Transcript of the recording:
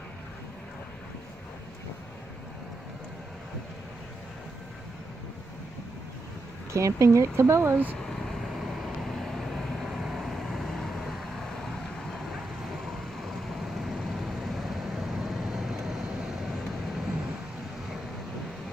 Camping at Cabela's.